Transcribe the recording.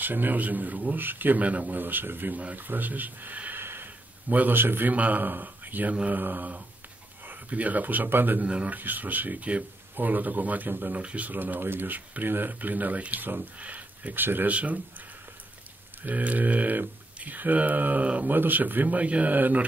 Σε νέους δημιουργούς και εμένα μου έδωσε βήμα έκφρασης. Μου έδωσε βήμα για να, επειδή αγαπούσα πάντα την ενορχήστρωση και όλα τα κομμάτια μου τα ενορχήστρωνα ο ίδιος πλην ελαχίστων εξαιρέσεων, μου έδωσε βήμα για